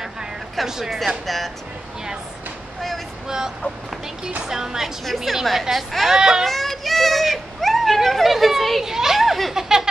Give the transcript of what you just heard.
I've come to accept that. Yes. I always Well, thank you so much for meeting with us. Oh, yay!